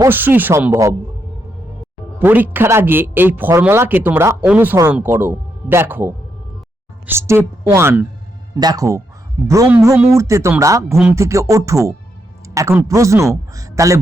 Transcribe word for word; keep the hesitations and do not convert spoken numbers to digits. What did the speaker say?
অবশ্যই সম্ভব। পরীক্ষার আগে এই ফর্মুলাকে তোমরা অনুসরণ করো। দেখো, স্টেপ ওয়ান, দেখো, ব্রহ্ম মুহূর্তে তোমরা ঘুম থেকে ওঠো। এখন প্রশ্ন, তাহলে।